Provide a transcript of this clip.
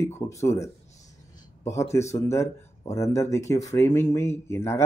खूबसूरत, बहुत ही सुंदर। और अंदर देखिए फ्रेमिंग में ये नागा।